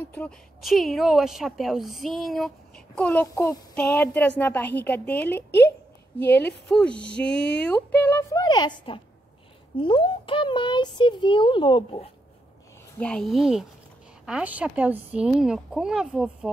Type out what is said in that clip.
Tirou a Chapeuzinho, colocou pedras na barriga dele e ele fugiu pela floresta. Nunca mais se viu o lobo. E aí, a Chapeuzinho com a vovó.